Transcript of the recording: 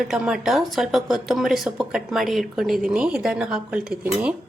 Tomato, ಸ್ವಲ್ಪ ಕೊತ್ತಂಬರಿ ಸೊಪ್ಪು ಕಟ್ ಮಾಡಿ ಇಟ್ಕೊಂಡಿದ್ದೀನಿ, ಇದನ್ನು ಹಾಕ್ಕೊಳ್ತಿದ್ದೀನಿ.